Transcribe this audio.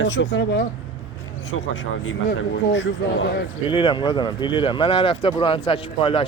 Çox aşağı qiymətə qoymuşuq bunları. Bilirəm qadanam, bilirəm. Mən hər həftə buranı çəkib paylaşıram.